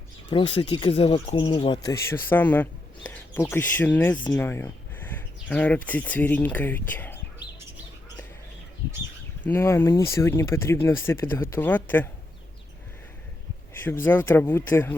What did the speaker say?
Просить тільки завакуумувати, що саме, поки що не знаю. Горобці цвірінькають. Ну, а мені сьогодні потрібно все підготувати, щоб завтра бути.